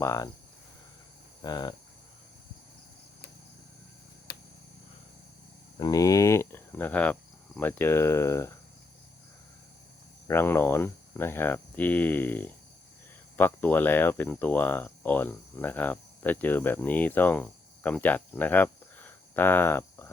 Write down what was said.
บาล นะ วันนี้นะครับมาเจอ รังหนอนนะครับที่ ฟักตัวแล้วเป็นตัวอ่อนนะครับ ถ้าเจอแบบนี้ต้องกำจัดนะครับ ถ้า